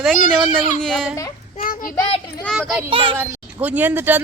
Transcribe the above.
അതെങ്ങനെ വന്ന കുഞ്ഞ്? കുഞ്ഞ് എന്നിട്ടാ?